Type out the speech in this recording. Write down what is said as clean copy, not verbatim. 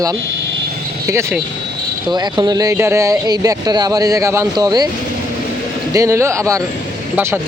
ঠিক আছে। তো এখন হলো এইটারে, এই ব্যাগটারে আবার এই জায়গা বানতে হবে, দেন হলো আবার বাসা।